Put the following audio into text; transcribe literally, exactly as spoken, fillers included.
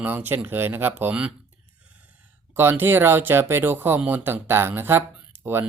องๆ เช่นเคยนะครับผม ก่อนที่เราจะไปดูข้อมูลต่างๆนะครับ วัน